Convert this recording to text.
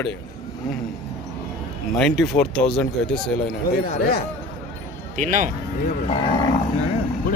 94,000కి అయితే సేల్ అయినాయి. తిన్నాం.